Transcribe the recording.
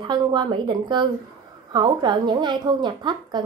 Thân qua Mỹ định cư, hỗ trợ những ai thu nhập thấp cần.